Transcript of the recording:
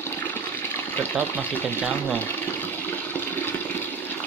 Tetap masih kencang loh.